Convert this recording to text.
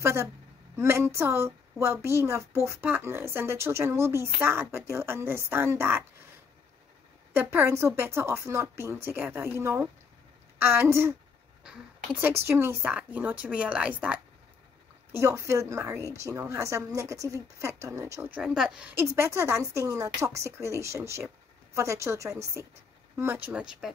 For the mental well-being of both partners. And the children will be sad, but they'll understand that the parents are better off not being together, you know? And it's extremely sad, you know, to realize that your failed marriage, you know, has a negative effect on the children. But it's better than staying in a toxic relationship for the children's sake. Much, much better.